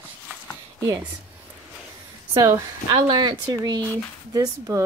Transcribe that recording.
Yes. So I learned to read this book.